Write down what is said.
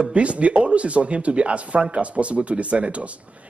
The onus is on him to be as frank as possible to the senators.